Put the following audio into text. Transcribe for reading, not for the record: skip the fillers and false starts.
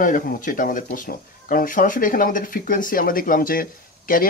এরকম হচ্ছে, এটা আমাদের প্রশ্ন। কারণ সরাসরি এখানে আমাদের ফ্রিকোয়েন্সি আমরা দেখলাম যে ক্যারিয়ার।